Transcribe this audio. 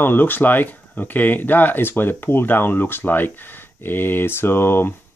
Looks like. Okay, that is what the pull down looks like. So.